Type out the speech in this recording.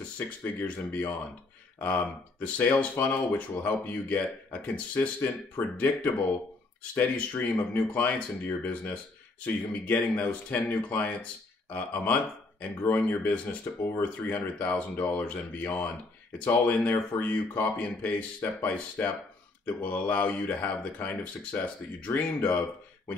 To six figures and beyond. The sales funnel, which will help you get a consistent, predictable, steady stream of new clients into your business so you can be getting those 10 new clients a month and growing your business to over $300,000 and beyond. It's all in there for you, copy and paste, step by step, that will allow you to have the kind of success that you dreamed of when